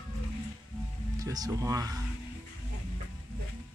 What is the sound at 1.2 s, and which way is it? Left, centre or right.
Speech, centre.